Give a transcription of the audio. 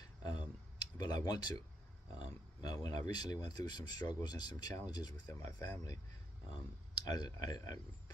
But I want to. Now, when I recently went through some struggles and some challenges within my family, I